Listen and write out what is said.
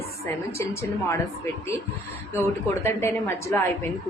చేసాను చిన్న చిన్న మోడల్స్ పెట్టి. ఒకటి కుడుతుంటేనే మధ్యలో అయిపోయింది.